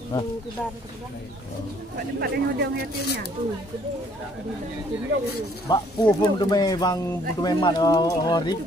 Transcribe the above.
Ha. Bak pu phôn teumé bang, teumé mat, Wardi.